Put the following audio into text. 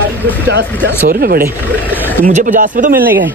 100 रुपये पड़े तो मुझे 50 रुपये तो मिलने गए।